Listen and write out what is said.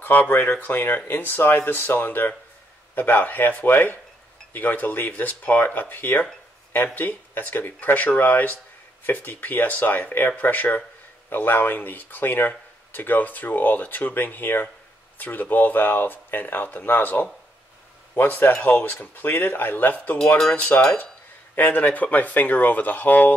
Carburetor cleaner inside the cylinder about halfway. You're going to leave this part up here empty. That's going to be pressurized, 50 psi of air pressure, allowing the cleaner to go through all the tubing here, through the ball valve and out the nozzle. Once that hole was completed, I left the water inside, and then I put my finger over the hole.